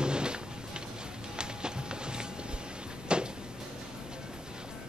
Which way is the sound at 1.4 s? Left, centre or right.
Right.